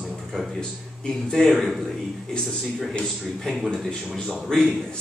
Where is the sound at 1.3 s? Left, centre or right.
Centre.